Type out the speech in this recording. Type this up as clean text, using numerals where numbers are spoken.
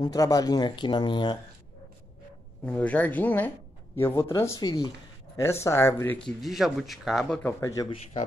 Um trabalhinho aqui no meu jardim, né? E eu vou transferir essa árvore aqui de jabuticaba, que é o pé de jabuticaba.